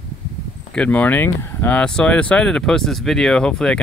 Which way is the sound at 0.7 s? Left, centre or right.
Centre.